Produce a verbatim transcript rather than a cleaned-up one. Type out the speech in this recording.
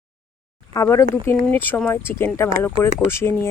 আবারও দু তিন মিনিট সময় চিকেনটা ভালো করে কষিয়ে নিয়ে।